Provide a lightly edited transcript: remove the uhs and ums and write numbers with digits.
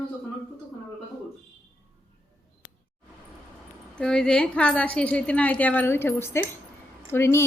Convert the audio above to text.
যখন উঠবো তখন আবার কথা বলবো। তো ওই যে খাওয়া দাওয়া শেষ হইতে না হইতে আবার উঠে বসতে তোরে নিয়ে।